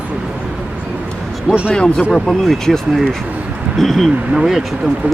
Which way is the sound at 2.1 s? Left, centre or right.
Centre.